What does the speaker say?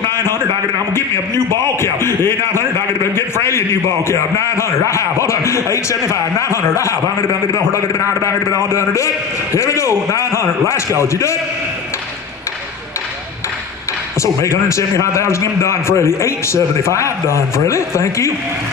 900. I'm gonna get me a new ball cap. 8, 900. I'm gonna get Fraley a new ball cap. 900. I have. Hold on. 875. 900. I have. I'm gonna be all done. Here we go. 900. Last call. You done? I sold 875,000. Give him Don Fraley. 875. Don Fraley. Thank you.